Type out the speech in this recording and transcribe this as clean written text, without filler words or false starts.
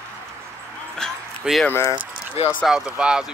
But yeah, man. We outside with the vibes.